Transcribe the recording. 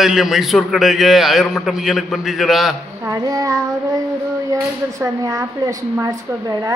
ಇಲ್ಲಿ ಮೈಸೂರು ಕಡೆಗೆ ಆಯುರ್ಮಠಮ್ಗೆ ಏನಕ್ಕೆ ಬಂದಿದ್ದೀರಾ? ಅದೇ ಅವರು ಇವರು ಹೇಳಿದ್ರು ಸ್ವಾಮಿ, ಆಪ್ರೇಷನ್ ಮಾಡಿಸ್ಕೋಬೇಡ.